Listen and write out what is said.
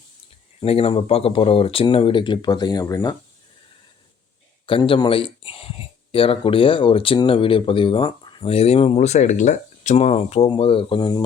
இன்றைக்கி நம்ம பார்க்க போகிற ஒரு சின்ன வீடியோ கிளிப் பார்த்தீங்க அப்படின்னா, கஞ்சமலை ஏறக்கூடிய ஒரு சின்ன வீடியோ பதிவு தான். நான் எதையுமே முழுசாக எடுக்கலை, சும்மா போகும்போது கொஞ்சம் கொஞ்சமாக.